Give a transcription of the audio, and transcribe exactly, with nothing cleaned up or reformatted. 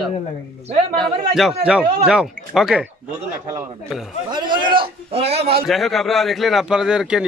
যাও যাও যাও, ওকে। যাই হোক, আপনারা দেখলেন আপনাদেরকে।